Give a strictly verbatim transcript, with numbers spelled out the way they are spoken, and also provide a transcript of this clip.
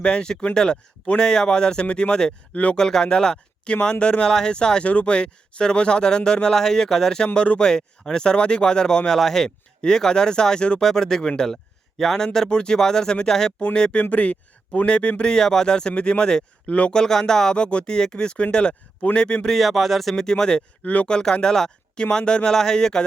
ब्याऐंशी क्विंटल. पुणे या बाजार समितीमध्ये लोकल कांद्याला किमान दर मिळाला आहे सहाशे रुपये, सर्वसाधारण दर मिळाला आहे एक हजार शंभर रुपये आणि सर्वाधिक बाजारभाव मिळाला आहे एक हजार सहाशे रुपये प्रति क्विंटल. यानंतर पुढची बाजार समिती आहे पुणे पिंपरी. पुणे पिंपरी या बाजार समितीमध्ये लोकल कांदा आवक होती एकवीस क्विंटल. पुणे पिंपरी या बाजार समितीमध्ये लोकल कांद्याला किमान दर मिळाला आहे एक हजार.